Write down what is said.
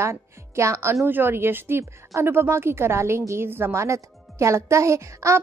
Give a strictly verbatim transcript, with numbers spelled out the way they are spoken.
क्या अनुज और यशदीप अनुपमा की करा लेंगी जमानत? क्या लगता है आप?